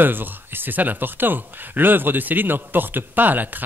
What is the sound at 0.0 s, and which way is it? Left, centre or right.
Speech, right.